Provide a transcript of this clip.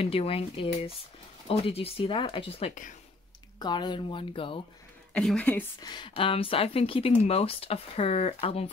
Been doing is, oh, did you see that? I just like got it in one go. Anyways, so I've been keeping most of her album.